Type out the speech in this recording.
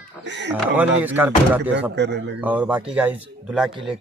Only Scorpio जाती है सब। और बाकी गाइस दूल्हा के लिए।